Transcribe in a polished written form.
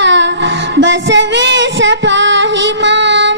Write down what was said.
బసవేశ పాహి మాం.